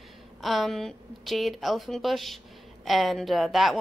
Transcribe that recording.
Jade Elephant Bush, and that